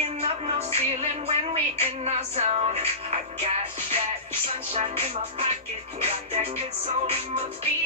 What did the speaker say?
Up no ceiling when we in our zone. I got that sunshine in my pocket, got that good soul in my feet.